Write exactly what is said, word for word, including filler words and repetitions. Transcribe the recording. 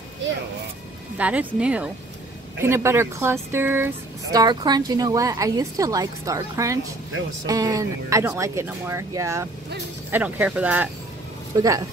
Ew. Oh, wow. That is new. Peanut butter clusters, Star Crunch. You know what? I used to like Star Crunch. That was so good when we were And I don't like it no more. Yeah. I don't care for that. We got